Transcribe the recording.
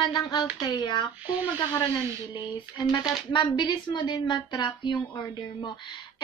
Ang Althea kung magkakaroon ng delays and mabilis mo din matrack yung order mo.